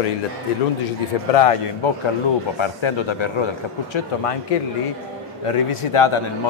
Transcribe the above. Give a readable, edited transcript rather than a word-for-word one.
L'11 di febbraio in bocca al lupo, partendo da Perrò del Cappuccetto, ma anche lì rivisitata nel